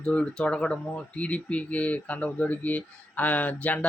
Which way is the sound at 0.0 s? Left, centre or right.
Centre.